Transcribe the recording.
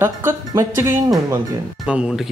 ටක්වත් match එකේ ඉන්න ඕනේ මං කියන්නේ. මම මුන්ට.